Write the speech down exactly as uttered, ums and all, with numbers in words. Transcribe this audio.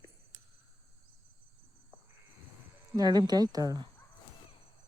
Narim kaita.